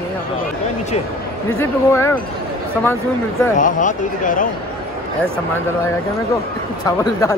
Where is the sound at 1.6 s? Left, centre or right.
Centre.